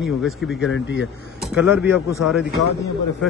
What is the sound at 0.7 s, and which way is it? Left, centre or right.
Speech, left.